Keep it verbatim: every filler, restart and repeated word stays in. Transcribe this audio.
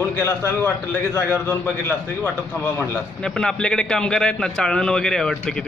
Phone केला असता आम्ही वाट लगेच जागेवर जाऊन बघितलं असतं की वाटप थांबवा म्हणलं असतं. नाही, पण आपल्याकडे कामगार आहेत ना, चाळण वगैरे आहे वाटतं की.